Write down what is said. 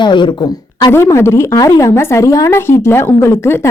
இருக்கும். அதே மாதிரி ஆறிடாம சரியான ஹீட்ல உங்களுக்கு.